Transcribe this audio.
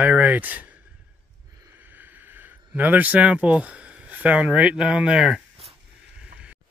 Pyrite. Another sample found right down there.